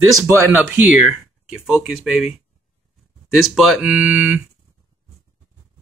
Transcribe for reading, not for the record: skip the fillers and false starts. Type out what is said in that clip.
This button up here, get focused, baby. This button.